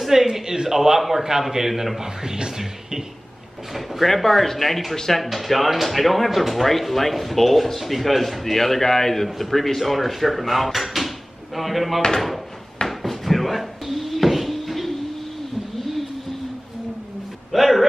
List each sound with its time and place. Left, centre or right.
0.0 s a man's voice: centre
2.5 s music: centre
3.7 s speech: centre
12.8 s a sound: centre
17.5 s speech: centre